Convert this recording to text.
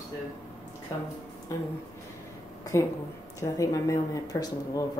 To come uncrimpled, because I think my mailman person was a little.